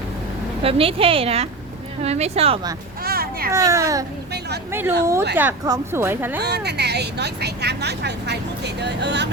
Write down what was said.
แบบนี้เท่นะทำไมไม่ชอบอ่ะ เออเนี่ย เออ ไม่ร้อน ไม่รู้จักของสวยซะแล้ว เออแต่ไหนไอ้น้อยใส่กามน้อยถ่ายรูปเฉยเลยเออเอา